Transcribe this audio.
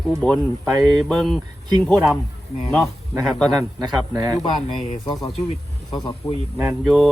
อุบลไปเบิ้งคิงโพธิ์ดำเนาะนะครับ ตอนนั้นนะครับนะฮะ อยู่บ้านในสสชูวิทย์สสปุย แมนโย